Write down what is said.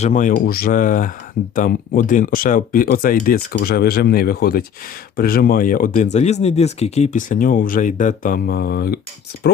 Прижимає уже там один, ще оцей диск вже вижимний виходить, прижимає один залізний диск, який після нього вже йде там.